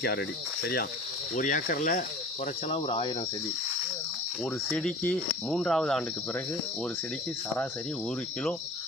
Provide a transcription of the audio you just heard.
6 அடி. சரியா? ஒரு ஏக்கரில் குறைச்சலாக ஒரு 1000 செடி. ஒரு செடிக்கு மூன்றாவது ஆண்டுக்கு பிறகு ஒரு செடிக்கு சராசரி 1 கிலோ.